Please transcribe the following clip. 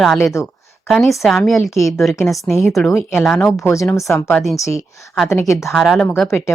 రాలేదు. కానీ శామ్యూల్కి దొరికిన స్నేహితుడు ఎలానో భోజనం సంపాదించి అతనికి ధారాళముగా పెట్టేవాడు.